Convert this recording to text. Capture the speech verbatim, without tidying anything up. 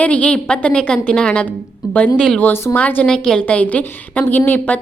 ಯಾರಿಗೆ ಇಪ್ಪತ್ತನೇ ಕಂತಿನ ಹಣ ಬಂದಿಲ್ವೋ, ಸುಮಾರು ಜನ ಕೇಳ್ತಾ ಇದ್ರಿ, ನಮಗಿನ್ನೂ ಇಪ್ಪತ್ತು.